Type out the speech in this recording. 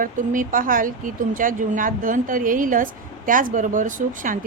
तुम्ही पाहाल की तुमच्या जीवनात धन तर येईलच, त्याचबरोबर सुख शांती.